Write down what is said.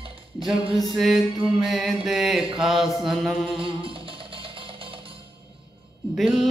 जब से तुम्हें देखा सनम, दिल।